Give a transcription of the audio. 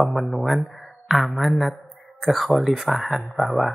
Pemenuhan amanat kekhalifahan, bahwa